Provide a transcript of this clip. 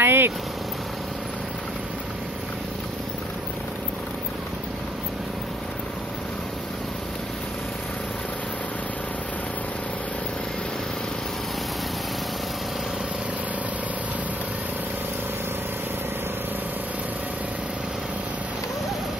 Naik.